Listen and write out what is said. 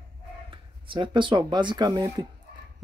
Certo, pessoal? Basicamente,